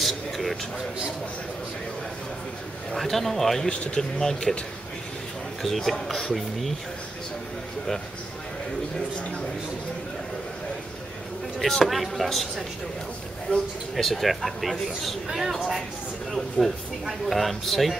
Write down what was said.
Good. I don't know, I used to didn't like it because it was a bit creamy, but it's a B plus. It's a definite B plus. Oh, save.